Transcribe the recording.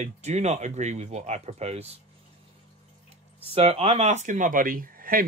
They do not agree with what I propose. So I'm asking my buddy, hey